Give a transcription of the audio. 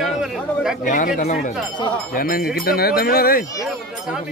யாரும் தள்ளக்கூடாது. ஜனங்க கிட்ட தமிழரே.